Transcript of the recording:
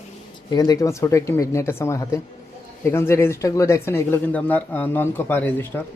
এখানে দেখতে পাচ্ছেন ছোটো একটি ম্যাগনেট আছে আমার হাতে। এখানে যে রেজিস্টারগুলো দেখছেন এগুলো কিন্তু আপনার নন কপার রেজিস্টার।